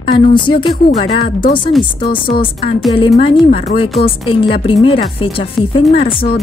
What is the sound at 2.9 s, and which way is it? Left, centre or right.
Speech, left.